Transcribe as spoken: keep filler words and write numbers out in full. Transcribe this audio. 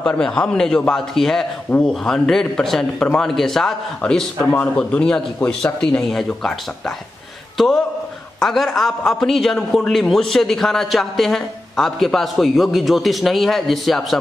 पर में हमने जो बात की है वो हंड्रेड परसेंट प्रमाण के साथ, और इस प्रमाण को दुनिया की कोई शक्ति नहीं है जो काट सकता है। तो अगर आप अपनी जन्म कुंडली मुझसे दिखाना चाहते हैं, आपके पास कोई योग्य ज्योतिष नहीं है जिससे आप।